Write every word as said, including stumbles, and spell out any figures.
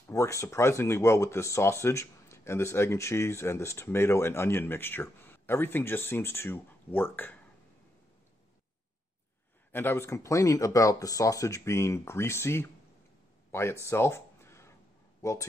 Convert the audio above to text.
Works surprisingly well with this sausage and this egg and cheese and this tomato and onion mixture. Everything just seems to work. And I was complaining about the sausage being greasy by itself. Well,